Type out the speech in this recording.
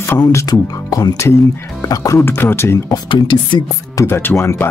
Found to contain a crude protein of 26 to 31%.